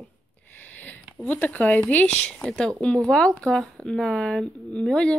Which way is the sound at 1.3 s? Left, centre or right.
Left.